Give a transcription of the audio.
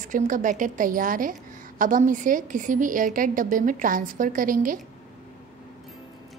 Ice cream का batter तैयार है। अब हम इसे किसी भी एयरटाइट डब्बे में ट्रांसफ़र करेंगे।